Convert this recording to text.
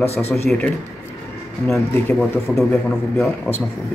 Plus associated हमने देखे बहुत, फोटोफोबिया, फोनोफोबिया और ऑस्मोफोबिया।